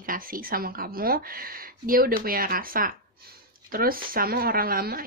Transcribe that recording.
Komunikasi sama kamu, dia udah punya rasa. Terus sama orang lama.